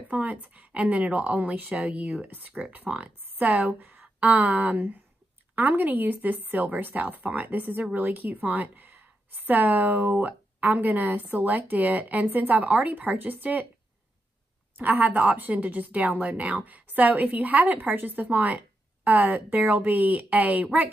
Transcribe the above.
Fonts, and then it'll only show you script fonts. So I'm going to use this SilverSouth font. This is a really cute font. So I'm going to select it, and since I've already purchased it, I have the option to just download now. So if you haven't purchased the font, there'll be a